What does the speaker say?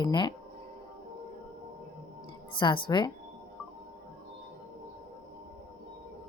ಎಣ್ಣೆ, ಸಾಸಿವೆ.